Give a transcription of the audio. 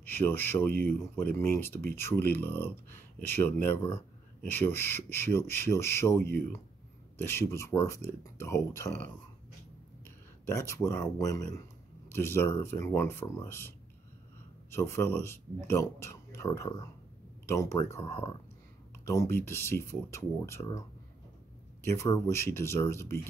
She'll show you what it means to be truly loved, and she'll show you that she was worth it the whole time. That's what our women deserve and want from us. So fellas, don't hurt her. Don't break her heart. Don't be deceitful towards her. Give her what she deserves to be.